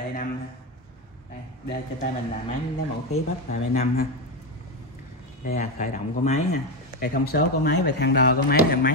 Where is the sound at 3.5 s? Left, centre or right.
Left.